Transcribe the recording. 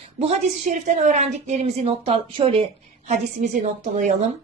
Bu hadisi şeriften öğrendiklerimizi şöyle hadisimizi noktalayalım.